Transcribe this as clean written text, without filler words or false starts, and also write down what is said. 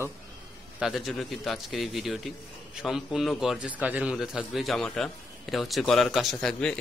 তাদের জন্য কিন্তু আজকের এই ভিডিওটি সম্পূর্ণ গর্জিয়াস কাজের মধ্যে থাকবে জামাটা। এটা হচ্ছে গলার কাজটা থাকবে।